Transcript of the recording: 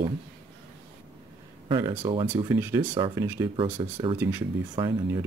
Alright guys, so once you finish this or finish the process, everything should be fine and your